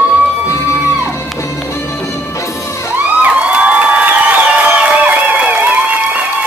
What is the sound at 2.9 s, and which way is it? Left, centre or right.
Crowd, right.